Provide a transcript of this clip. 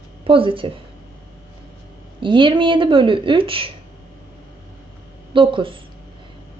Pozitif. 27 bölü 3 9.